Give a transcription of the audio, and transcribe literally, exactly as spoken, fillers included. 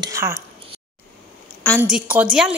Her. And the cordiality.